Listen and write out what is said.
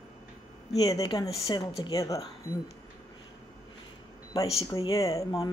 Yeah, they're going to settle together. And basically, yeah, my